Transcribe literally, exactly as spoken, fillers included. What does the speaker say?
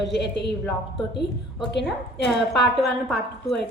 అయితే ఈ వ్లాగ్ తోటి, ఓకేనా? Part one, part two అయితే.